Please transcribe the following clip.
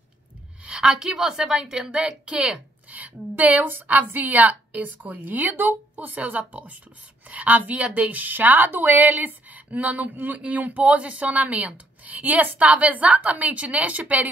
Aqui você vai entender que Deus havia escolhido os seus apóstolos, havia deixado eles em um posicionamento e estava exatamente neste período.